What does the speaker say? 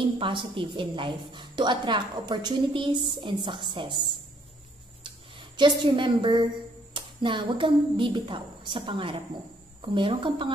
Positive in life to attract opportunities and success. Just remember na huwag kang bibitaw sa pangarap mo. Kung meron kang pangarap,